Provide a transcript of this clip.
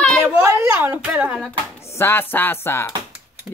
Le volaban los pelos a la cara. Sa, sa, sa.